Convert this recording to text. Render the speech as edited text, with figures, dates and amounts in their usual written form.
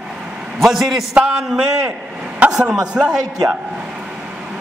वजीरिस्तान में असल मसला है क्या?